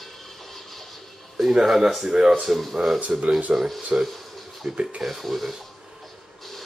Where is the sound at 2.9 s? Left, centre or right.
Right.